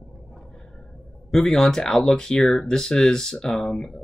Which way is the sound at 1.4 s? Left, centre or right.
Centre.